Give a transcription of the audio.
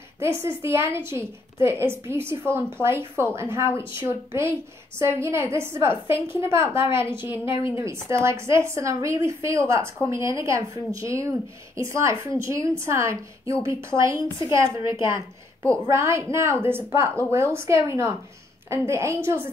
This is the energy that is beautiful and playful and how it should be. So, you know, this is about thinking about that energy and knowing that it still exists. And I really feel that's coming in again from June. It's like from June time, you'll be playing together again. But right now, there's a battle of wills going on. And the angels are